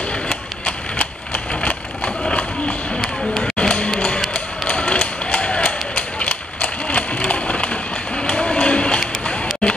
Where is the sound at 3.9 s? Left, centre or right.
Left.